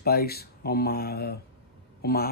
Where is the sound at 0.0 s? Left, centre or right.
Left.